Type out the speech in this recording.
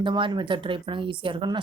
இந்த மாதிரி method try பண்ணுங்கள், ஈஸியாக இருக்கும்.